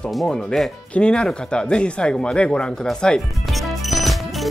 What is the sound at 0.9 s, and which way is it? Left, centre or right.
Speech, left.